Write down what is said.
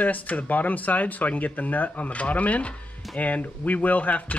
To the bottom side so I can get the nut on the bottom end, and we will have to